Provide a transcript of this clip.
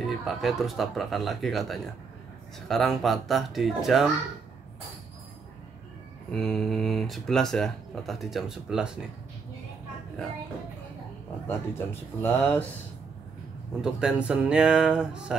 Dipakai terus tabrakan lagi katanya. Sekarang patah di jam 11 ya, patah di jam 11 nih ya, patah di jam 11. Untuk tensionnya